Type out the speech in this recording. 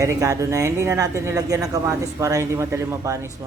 Rekado na. Hindi na natin nilagyan ng kamatis para hindi madali mapanis.